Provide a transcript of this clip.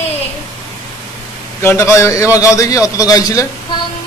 গানটা গাও, এবার গাও দেখি, অত তো গাইছিলে।